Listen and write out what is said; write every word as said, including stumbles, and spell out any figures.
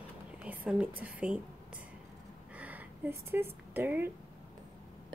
I submit to fate. Is this dirt?